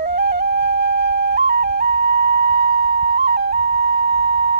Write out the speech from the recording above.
(no speech)